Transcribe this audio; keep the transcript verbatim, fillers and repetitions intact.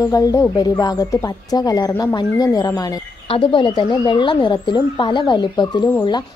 കളുടെ ഉപരിഭാഗത്ത് പച്ച കലർന്ന മഞ്ഞ നിറമാണ്. അതുപോലെ തന്നെ വെള്ള നിറത്തിലും പല വലുപ്പത്തിലുമുള്ള.